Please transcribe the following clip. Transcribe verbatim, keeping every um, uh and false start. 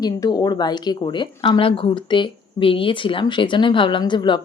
কিন্তু ওর বাইকে করে আমরা ঘুরতে বেরিয়েছিলাম, সেই জন্যই ভাবলাম যে ব্লগ।